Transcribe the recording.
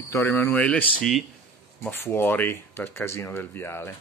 Vittorio Emanuele sì, ma fuori dal casino del viale.